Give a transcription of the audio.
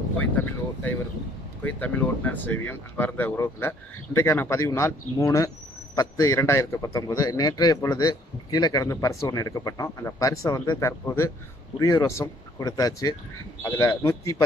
Kuwait Tamil driver, Kuwait Tamil ஓட்டுநர் சேவியம் அன்பார்ந்த உறவுகளை, இன்றைக்கான பதிவு நாள் 3/10/2019. நேற்றைய பொழுது கீழே கிடந்து பரிசு ஒன்று எடுக்கப்பட்டோம். அந்த பரிசை வந்து தற்போது உரிய ரோசம் கொடுத்தாச்சு. அதில் 110.